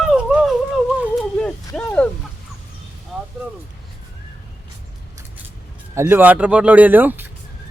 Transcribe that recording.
Allu water bottle ഓടിയല്ലോ.